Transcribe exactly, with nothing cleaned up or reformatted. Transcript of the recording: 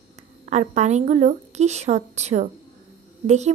আর পানিগুলো কি স্বচ্ছ, দেখে।